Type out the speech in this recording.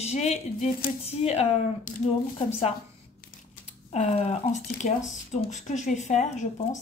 J'ai des petits gnomes comme ça en stickers. Donc ce que je vais faire, je pense,